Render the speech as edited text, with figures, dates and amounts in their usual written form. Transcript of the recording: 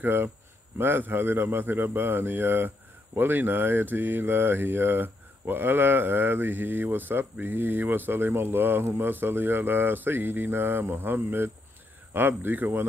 Mazhar Rabbaniya wal Inayati Ilahiyya wa ala alihi wa sahbihi wa sallim. Allahumma salli ala Sayyidina Muhammad abdika wa.